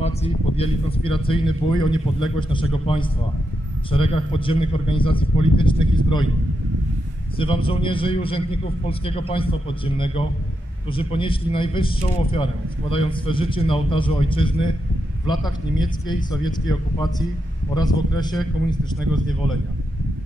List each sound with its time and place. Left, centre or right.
0.0 s a man's voice: centre
7.3 s a man's voice: centre
17.7 s a man's voice: centre